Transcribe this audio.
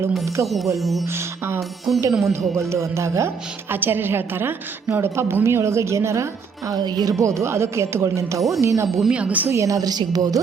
ಮುಂದಕ್ಕೆ ಹೋಗಲ್ವು, ಕುಂಟೆನೂ ಮುಂದೆ ಹೋಗಲ್ದು ಅಂದಾಗ ಆಚಾರ್ಯರು ಹೇಳ್ತಾರೆ, ನೋಡಪ್ಪ, ಭೂಮಿಯೊಳಗೆ ಏನಾರ ಇರ್ಬೋದು, ಅದಕ್ಕೆ ಎತ್ತುಗಳು ನಿಂತಾವು, ನೀನು ಆ ಭೂಮಿ ಅಗಸು, ಏನಾದರೂ ಸಿಗ್ಬೋದು.